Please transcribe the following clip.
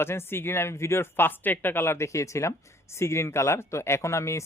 পাচ্ছেন sea green, আমি ভিডিওর ফার্স্টে একটা কালার দেখিয়েছিলাম, sea green colour. তো এখন আমি